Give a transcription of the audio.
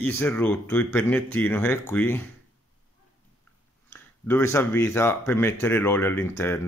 Gli si è rotto il pernettino che è qui, dove si avvita per mettere l'olio all'interno.